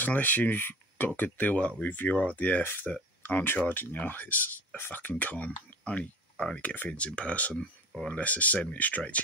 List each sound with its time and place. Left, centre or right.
0.0 s speech: left
2.6 s speech: left
2.9 s speech: left
5.2 s speech: left